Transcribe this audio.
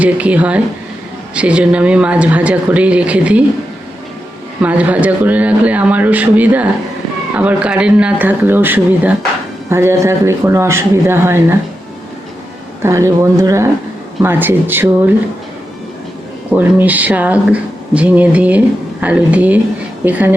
যে কী হয়, সেই জন্য আমি মাছ ভাজা করেই রেখে দিই। মাছ ভাজা করে রাখলে আমারও সুবিধা, আবার কারেন্ট না থাকলেও সুবিধা, ভাজা থাকলে কোনো অসুবিধা হয় না। তাহলে বন্ধুরা, মাছের ঝোল, কলমির শাক ঝিঙে দিয়ে আলু দিয়ে এখানে।